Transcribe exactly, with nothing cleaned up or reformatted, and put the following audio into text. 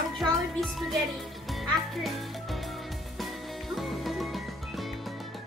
Jollibee spaghetti after.